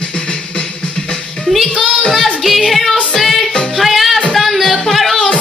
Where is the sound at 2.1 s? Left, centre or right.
Centre.